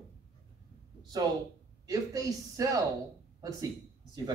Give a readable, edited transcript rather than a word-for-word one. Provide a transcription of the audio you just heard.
So if they sell, let's see if I